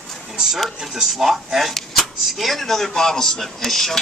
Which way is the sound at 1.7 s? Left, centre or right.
Centre.